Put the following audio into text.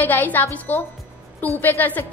Guys आप इसको 2 पे कर सकते।